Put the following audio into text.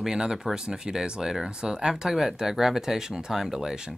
Be another person a few days later. So I have to talk about gravitational time dilation.